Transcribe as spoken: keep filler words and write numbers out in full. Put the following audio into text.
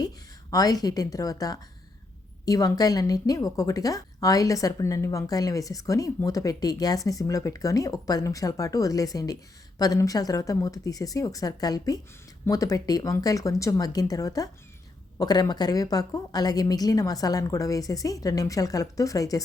Oil heat అయిన తర్వాత ఈ వంకాయలన్నింటినీ ఒక్కొక్కటిగా ఆయిల్లో సరిపడినన్ని వంకాయలను వేసేసుకొని మూత పెట్టి గ్యాస్ని సిమ్లో పెట్టుకొని ఒక పది నిమిషాల పాటు వదిలేసేయండి. పది నిమిషాల తర్వాత మూత తీసేసి ఒకసారి కలిపి మూత పెట్టి వంకాయలు కొంచెం మగ్గిన తర్వాత ఒక రెమ్మ కరివేపాకు అలాగే మిగిలిన మసాలాను కూడా వేసేసి రెండు నిమిషాలు కలుపుతూ ఫ్రై చేసుకో.